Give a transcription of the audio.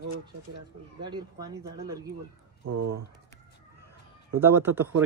او چاپېره. دا ډېر پخواني زاړه لرګي ول. نو دا به ته خوره.